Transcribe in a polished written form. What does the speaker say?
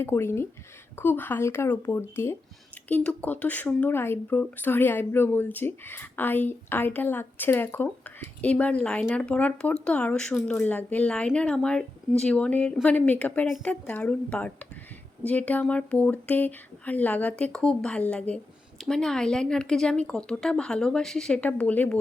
করিনি, খুব হালকার ওপর দিয়ে। কিন্তু কত সুন্দর eyebrow, sorry eyebrow বলছি, আইটা লাগছে দেখো। এবার লাইনার পরার পর তো আরও সুন্দর লাগবে। লাইনার আমার জীবনের মানে মেকআপের একটা দারুণ পার্ট, যেটা আমার পরতে আর লাগাতে খুব ভাল লাগে। মানে আইলাইনারকে যে আমি কতটা ভালোবাসি সেটা বলে।